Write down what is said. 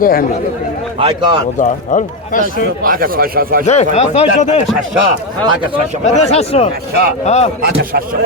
Icon আগে 600, 600, 700, আগে 600, 700, আগে 700।